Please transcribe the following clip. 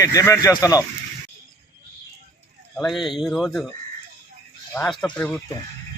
Demand చేస్తున్నాం. అలాగే ఈరోజు రాష్ట్ర ప్రభుత్వం